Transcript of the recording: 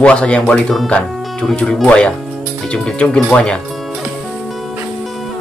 Buah saja yang boleh diturunkan, curi-curi buah ya, dicungkil-cungkil buahnya.